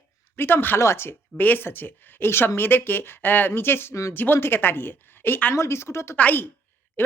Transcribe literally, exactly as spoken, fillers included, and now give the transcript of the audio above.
প্রীতম ভালো আছে, বেশ আছে, এইসব মেয়েদেরকে নিজের জীবন থেকে তাড়িয়ে। এই আনমোল বিস্কুটও তো তাই।